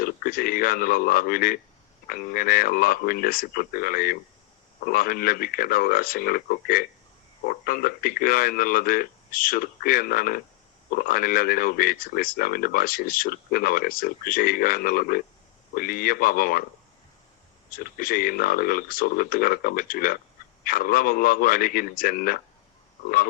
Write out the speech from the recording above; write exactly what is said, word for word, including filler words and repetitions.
ഷിർക്ക് ചെയ്യുക എന്നുള്ള അള്ളാഹുവില് അങ്ങനെ അള്ളാഹുവിന്റെ സിഫത്തുകളെയും അള്ളാഹുവിന് ലഭിക്കേണ്ട അവകാശങ്ങൾക്കൊക്കെ കോട്ടം തട്ടിക്കുക എന്നുള്ളത് ഷിർക്ക് എന്നാണ് ഖുർആനിൽ അതിനെ ഉപയോഗിച്ചിട്ടുള്ളത്. ഇസ്ലാമിന്റെ ഭാഷയിൽ ഷിർക്ക് എന്നാ പറയാ. ഷിർക്ക് ചെയ്യുക എന്നുള്ളത് വലിയ പാപമാണ്. ഷിർക്ക് ചെയ്യുന്ന ആളുകൾക്ക് സ്വർഗത്ത് കടക്കാൻ പറ്റൂല. ഹറം അള്ളാഹു അലൈഹിൽ ജന്ന, അള്ളാഹു.